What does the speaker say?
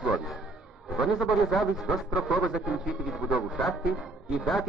Вони зобов'язались достроково закінчити відбудову шахти і дати.